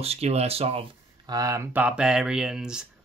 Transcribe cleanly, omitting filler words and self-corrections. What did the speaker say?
Muscular sort of barbarians.